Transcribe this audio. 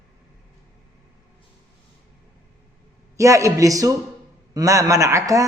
ইয়া ইবলিসু মা মানাআকা।